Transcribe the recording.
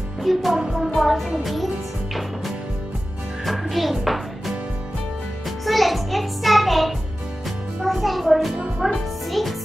Few pom-pom balls and beads, glue. So let's get started. First I'm going to put 6